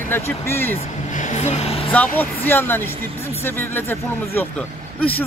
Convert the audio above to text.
Deyirlər ki, bizim zavod ziyanla işləyir, bizim sizə veriləcək pulumuz yoxdur. 300.